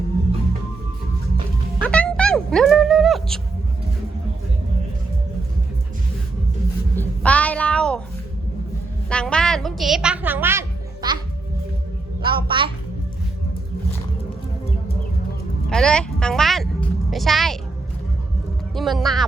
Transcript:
มาตั้งตั้งเร็วเร็วเร็วเร็ว ไปเรา หลังบ้านบุ้งจีไปหลังบ้านไป เราไป ไปเลยหลังบ้าน ไม่ใช่ นี่มันหน้า